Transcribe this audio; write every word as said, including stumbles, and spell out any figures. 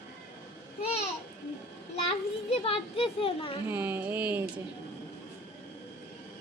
হ্যাঁ, লাফ দিতে পারতেছে না। হ্যাঁ, এই যে।